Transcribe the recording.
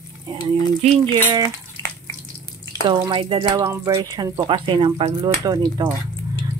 Ayan yung ginger. So, may dalawang version po kasi ng pagluto nito.